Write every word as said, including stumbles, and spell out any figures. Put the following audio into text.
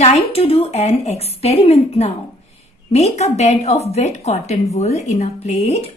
Time to do an experiment now. Make a bed of wet cotton wool in a plate.